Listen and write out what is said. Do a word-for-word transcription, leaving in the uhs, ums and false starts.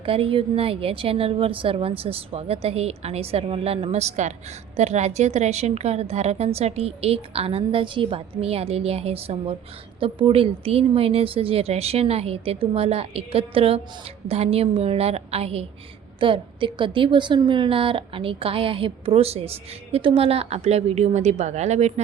सरकारी योजना या चॅनलवर सर्वांचं स्वागत आहे आणि सर्वांना नमस्कार. तर राज्यात रॅशन कार्ड धारकांसाठी एक आनंदाची बातमी आलेली आहे समोर. तर पुढील तीन महिन्याचं जे रॅशन आहे ते तुम्हाला एकत्र धान्य मिळणार आहे. तर ते कधीपासून मिळणार आणि काय आहे प्रोसेस, ते तुम्हाला आपल्या व्हिडिओमध्ये बघायला भेटणार.